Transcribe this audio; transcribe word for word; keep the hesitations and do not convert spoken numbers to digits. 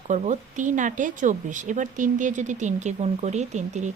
করব তিন আটে চব্বিশ। এবার তিন দিয়ে যদি তিনকে গুণ করি, তিন তিরিক।